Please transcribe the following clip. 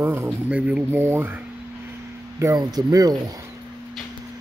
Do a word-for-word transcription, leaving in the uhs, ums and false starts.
Or maybe a little more, down at the mill.